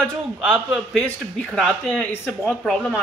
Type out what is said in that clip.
जो आप पेस्ट बिखराते हैं इससे बहुत प्रॉब्लम।